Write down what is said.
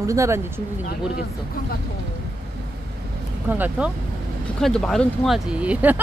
우리나라인지 중국인지 모르겠어. 북한 같아. 북한 같아? 북한도 말은 통하지.